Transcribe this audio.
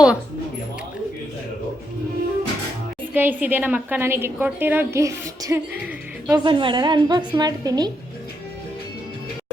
Guys, ಇದೆ ನಮ್ಮ ಅಕ್ಕ ನನಗೆ ಕೊಟ್ಟಿರೋ ಗಿಫ್ಟ್. ಓಪನ್ ಮಾಡೋಣ, ಅನ್ಬಾಕ್ಸ್ ಮಾಡ್ತೀನಿ.